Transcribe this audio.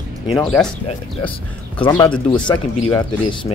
You know, that's because I'm about to do a second video after this, man.